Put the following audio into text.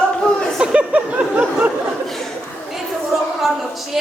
Ти цього року гарно вчи.